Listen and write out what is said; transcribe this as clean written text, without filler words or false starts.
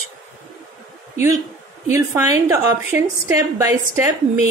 You'll find the option step by step.